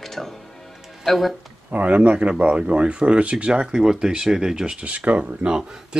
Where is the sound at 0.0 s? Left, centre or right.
Centre.